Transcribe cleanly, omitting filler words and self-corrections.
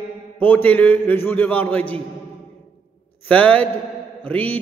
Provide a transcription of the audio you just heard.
Portez-le le jour de vendredi. Third, read.